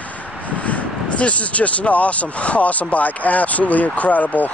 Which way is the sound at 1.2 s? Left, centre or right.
Left.